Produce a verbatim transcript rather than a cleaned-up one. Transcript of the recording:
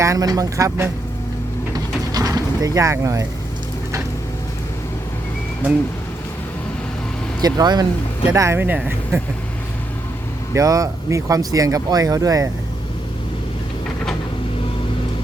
การมันบังคับนะ มันจะยากหน่อย มัน เจ็ดร้อยมันจะได้ไหมเนี่ย เดี๋ยวมีความเสี่ยงกับอ้อยเขาด้วย